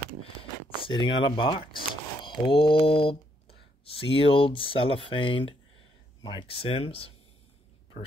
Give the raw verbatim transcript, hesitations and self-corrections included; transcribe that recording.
Sitting on a box. Whole sealed, cellophaned Mike Sims.